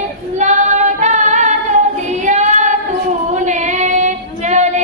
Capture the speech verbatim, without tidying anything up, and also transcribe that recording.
लौटा जो दिया तूने। चले।